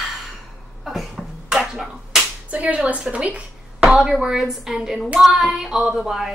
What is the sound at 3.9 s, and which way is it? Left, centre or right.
A woman's voice, centre.